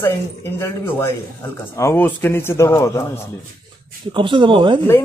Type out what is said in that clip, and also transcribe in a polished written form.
Injured भी हुआ है ये हल्का सा। हाँ, वो उसके नीचे दबा होता ना इसलिए। तो कब से दबा हुआ है? नहीं।